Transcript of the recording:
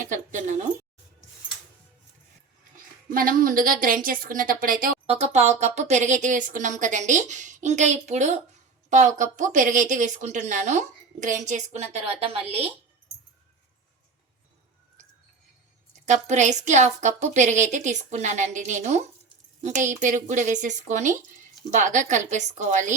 కలుపుతున్నాను. మనం ముందుగా గ్రైండ్ చేసుకునేటప్పుడు అయితే ఒక పావు కప్పు పెరుగు అయితే వేసుకున్నాం కదండి. ఇంకా ఇప్పుడు పావు కప్పు పెరుగు అయితే వేసుకుంటున్నాను. గ్రైండ్ చేసుకున్న తర్వాత మళ్ళీ కప్పు రైస్కి హాఫ్ కప్పు పెరుగు అయితే తీసుకున్నానండి నేను. ఇంకా ఈ పెరుగు కూడా వేసేసుకొని బాగా కలిపేసుకోవాలి.